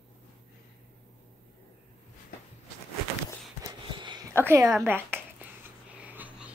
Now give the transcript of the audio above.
Okay, I'm back.